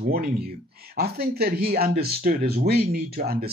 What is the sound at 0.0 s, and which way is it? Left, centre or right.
Speech, right.